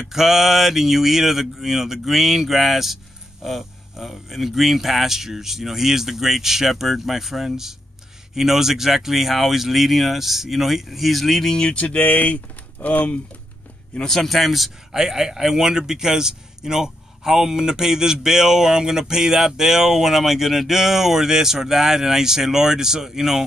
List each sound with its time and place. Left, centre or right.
0.0 s a man's voice: centre
11.7 s a sound: left
14.0 s speech: centre
14.9 s a man's voice: centre